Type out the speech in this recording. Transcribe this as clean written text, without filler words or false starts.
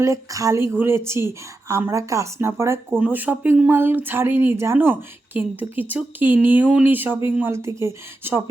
খালি ঘুরেছি আমরা। কাঁচরাপাড়ায় কোনো শপিং মল ছাড়িনি জানো, কিন্তু কিছু কিনিও নি শপিং মল থেকে।